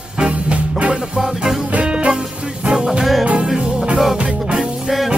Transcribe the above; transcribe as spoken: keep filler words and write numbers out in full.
And when I finally do hit the fucking streets, I'ma handle this. A thug nigga keep scared.